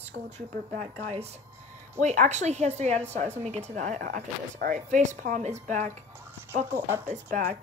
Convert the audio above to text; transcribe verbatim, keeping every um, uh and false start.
Skull Trooper back, guys. Wait, actually, he has three added stars. Let me get to that after this. Alright, Face Palm is back. Buckle Up is back.